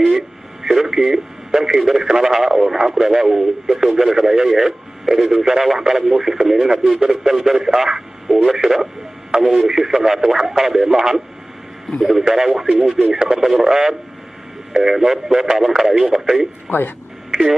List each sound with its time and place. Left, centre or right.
0.0 s radio: centre
2.1 s speech: centre
9.6 s speech: centre
11.9 s speech: centre
16.6 s speech: left